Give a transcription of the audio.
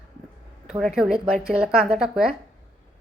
थोड्या ठेवलेत. बारीक चिरलेला कांदा टाकूया.